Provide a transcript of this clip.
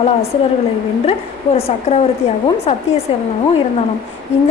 பல அசுரர்களை வென்று ஒரு சக்கரவர்த்தியாகவும் சத்தியசீலனாகவும் இருந்தானாம். இந்த